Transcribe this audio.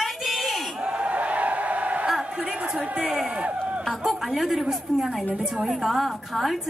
파이팅! 아, 그리고 절대 꼭 알려드리고 싶은 게 하나 있는데 저희가 가을쯤.